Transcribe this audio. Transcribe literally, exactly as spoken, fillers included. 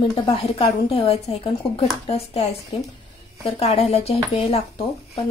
मिनटं बाहेर काढून ठेवायचं आहे, कारण खूप घट्ट असते आईस्क्रीम, तर काढायला जे वेळ लागतो. पण.